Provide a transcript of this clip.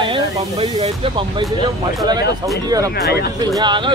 बम्बई गए थे, बम्बई से जो मसला है तो सऊदी अरब, सऊदी से यहाँ आ गए।